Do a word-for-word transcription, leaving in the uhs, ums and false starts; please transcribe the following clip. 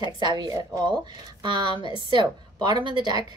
Tech savvy at all. Um, so bottom of the deck,